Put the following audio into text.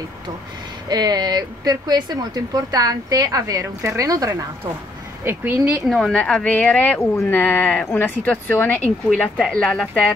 Per questo è molto importante avere un terreno drenato e quindi non avere una situazione in cui la terra